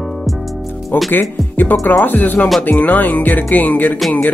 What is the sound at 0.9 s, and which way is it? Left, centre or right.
Music, left.